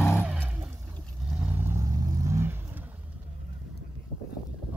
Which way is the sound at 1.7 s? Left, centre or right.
Right.